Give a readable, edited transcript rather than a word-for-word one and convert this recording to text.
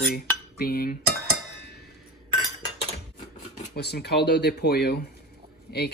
Being with some caldo de pollo, aka.